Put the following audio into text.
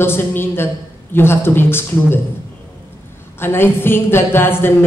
Doesn't mean that you have to be excluded. And I think that that's the